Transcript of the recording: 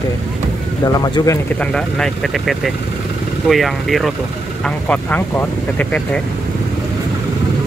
Oke, udah lama juga nih kita ndak naik PT-PT. Tuh yang biru tuh, angkot-angkot PT-PT.